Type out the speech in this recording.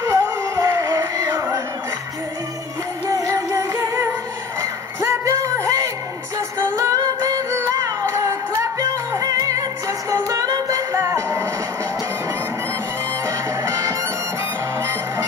Yeah, yeah, yeah, yeah, yeah. Clap your hands just a little bit louder. Clap your hands just a little bit louder.